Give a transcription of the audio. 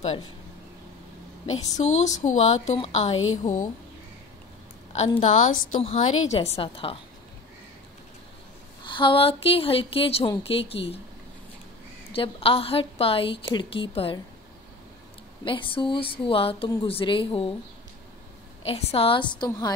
पर, महसूस हुआ तुम आए हो, अंदाज़ तुम्हारे जैसा था। हवा के हल्के झोंके की जब आहट पाई खिड़की पर, महसूस हुआ तुम गुज़रे हो, एहसास तुम्हारे।